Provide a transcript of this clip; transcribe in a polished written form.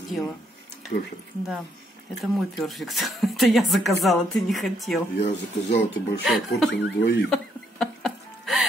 Дело. Perfect. Да, это мой perfect. Это я заказала, ты не хотел. Я заказал, это большая порция на двоих.